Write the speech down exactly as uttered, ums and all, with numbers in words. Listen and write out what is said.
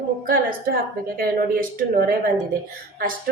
ಮುಕ್ಕಾಲಷ್ಟು ಹಾಕಬೇಕು. ಯಾಕಂದರೆ ನೋಡಿ ಎಷ್ಟು ನೊರೆ ಬಂದಿದೆ ಅಷ್ಟು.